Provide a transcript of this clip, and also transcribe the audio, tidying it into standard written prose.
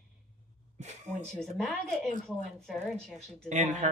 When she was a MAGA influencer, and she actually designed.